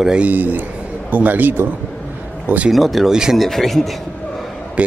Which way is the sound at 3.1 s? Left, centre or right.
Centre.